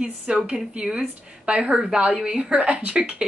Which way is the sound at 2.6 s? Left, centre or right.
Right.